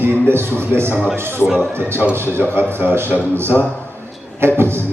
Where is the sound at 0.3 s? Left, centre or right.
Right.